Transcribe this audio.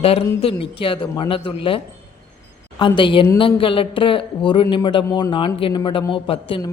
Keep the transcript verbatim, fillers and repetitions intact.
அடர்ந்து நிற்காது மனதுள்ள. அந்த எண்ணங்களற்ற ஒரு நிமிடமோ நான்கு நிமிடமோ பத்து நிமிடமோ.